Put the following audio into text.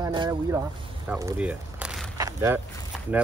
ဝံၤလီၤ, တၢ်အိၣ်ဒံး, ဒီး